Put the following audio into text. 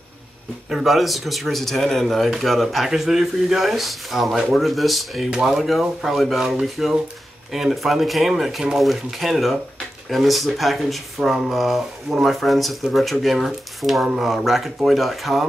Everybody, this is Coaster Crazy 10, and I got a package video for you guys. I ordered this a while ago, probably about a week ago, and it finally came, and it came all the way from Canada. And this is a package from one of my friends at the Retro Gamer forum, Racketboy.com.